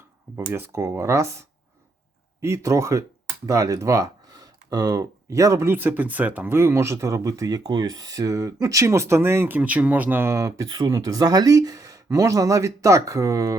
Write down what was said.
Обов'язково. Раз. І трохи далі. Два. Я роблю це пінцетом. Ви можете робити якоюсь, ну, чимось тоненьким, чим можна підсунути. Взагалі, можна навіть так.